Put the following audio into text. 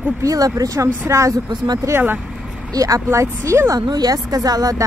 Купила, причем сразу посмотрела и оплатила. Ну, я сказала да.